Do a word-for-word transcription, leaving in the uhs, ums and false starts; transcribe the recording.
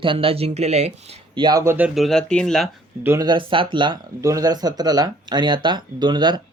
चौथ्यांदा जिंकलेले आहे. या अगोदर दोन हजार तीनला, दोन हजार सातला, दोन हजार सतराला आणि आता दोन हजार.